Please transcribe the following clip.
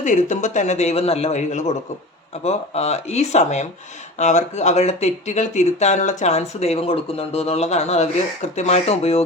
തിരുത്തുമ്പോൾ തന്നെ ദൈവം നല്ല വഴികൾ കൊടുക്കും. അപ്പോൾ ഈ സമയം അവർക്ക് അവരുടെ തെറ്റുകൾ തിരുത്താനുള്ള ചാൻസ് ദൈവം കൊടുക്കുന്നുണ്ട് എന്നുള്ളതാണ്. അവർ കൃത്യമായിട്ടും.